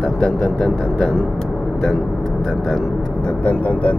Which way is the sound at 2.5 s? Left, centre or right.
Centre.